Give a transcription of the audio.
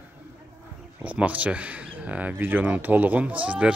укмакчы. Видеонун толугун сиздер.